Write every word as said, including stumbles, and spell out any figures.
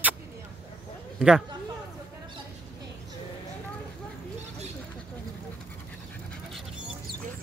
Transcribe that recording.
Vem cá.